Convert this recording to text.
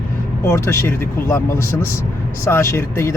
Orta şeridi kullanmalısınız. Sağ şeritte.